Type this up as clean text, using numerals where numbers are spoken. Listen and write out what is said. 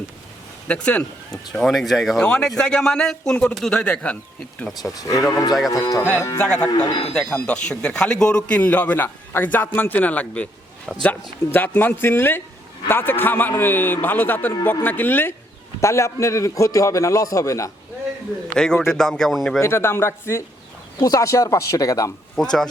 দেখছেন? আচ্ছা, অনেক জায়গা হবে। অনেক জায়গা মানে কোন গরুর দুধ হয় দেখান একটু। আচ্ছা আচ্ছা, এরকম জায়গা থাকতে হবে। হ্যাঁ, জায়গা থাকতে হবে, একটু দেখান দর্শকদের। খালি গরু কিনলে হবে না, আগে জাতমান চেনা লাগবে। জাতমান চিনলে তাতে খামার ভালো জাতের বকনা কিনলে তাহলে আপনার ক্ষতি হবে না, লস হবে না। এই গরুটির দাম কেমন নেবেন? এটা দাম রাখছি 85,500 টাকা দাম। 85।